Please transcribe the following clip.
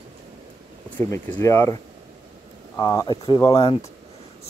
Od firmy Kizlyar a ekvivalent.